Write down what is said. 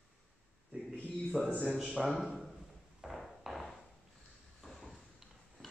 Der Kiefer ist entspannt.